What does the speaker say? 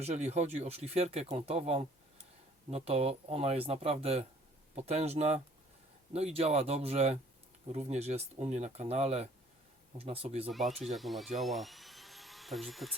Jeżeli chodzi o szlifierkę kątową, no to ona jest naprawdę potężna, no i działa dobrze. Również jest u mnie na kanale. Można sobie zobaczyć, jak ona działa. Także te